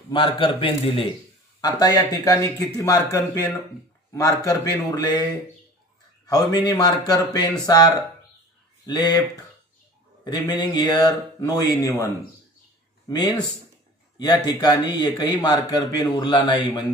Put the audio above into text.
Marker pen दिले. आता या ठिकाणी किती मार्कर पेन उरले? How many marker pens are left remaining here? No any one. Means या ठिकाणी एकही मार्कर पेन उरला नाही. म्हणजे.